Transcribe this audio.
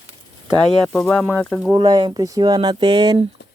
Kaya pa ba, mga kagulay, ang presyuhan natin?